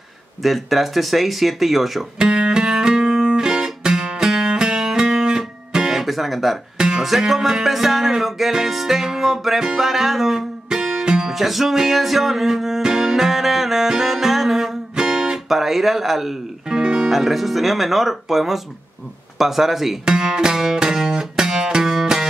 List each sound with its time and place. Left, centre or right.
0.4 s speech: centre
2.1 s music: right
5.7 s guitar: centre
7.0 s music: centre
15.4 s speech: centre
17.1 s speech: centre
20.1 s music: centre